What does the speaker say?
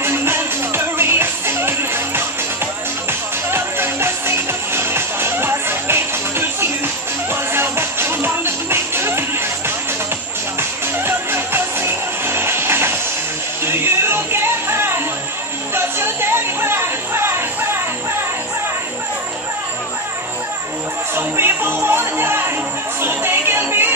Do you get high? Does your daddy cry, cry, cry, cry, cry, cry, cry? Some people wanna die so they can be.